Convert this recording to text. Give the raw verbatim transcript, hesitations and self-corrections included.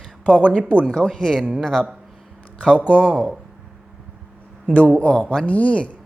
พอคนญี่ปุ่นเขาเห็นนะครับ เขาก็ ดูออกว่านี่